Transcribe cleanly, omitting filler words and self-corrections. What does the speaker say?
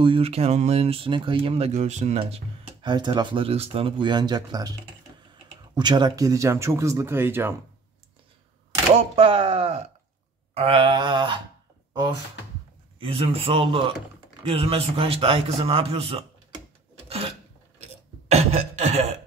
Uyurken onların üstüne kayayım da görsünler. Her tarafları ıslanıp uyanacaklar. Uçarak geleceğim. Çok hızlı kayacağım. Hoppa! Ah, of. Yüzüm soldu. Gözüme su kaçtı. Ay kızı, ne yapıyorsun?